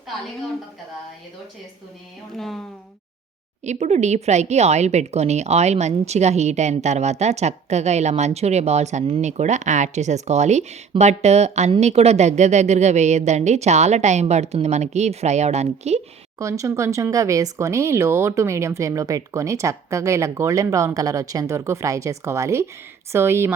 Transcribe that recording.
ఖాళీగా ఉంటది కదా, ఏదో చేస్తూనే ఉంటది. ఇప్పుడు డీప్ ఫ్రైకి ఆయిల్ పెట్టుకొని ఆయిల్ మంచిగా హీట్ అయిన తర్వాత చక్కగా ఇలా మంచూరియా బాల్స్ అన్నీ కూడా యాడ్ చేసేసుకోవాలి. బట్ అన్నీ కూడా దగ్గర దగ్గరగా వేయొద్దండి, చాలా టైం పడుతుంది మనకి ఇది ఫ్రై అవడానికి. కొంచెం కొంచెంగా వేసుకొని లో టు మీడియం ఫ్లేమ్లో పెట్టుకొని చక్కగా ఇలా golden brown colour వచ్చేంత వరకు ఫ్రై చేసుకోవాలి. సో ఈ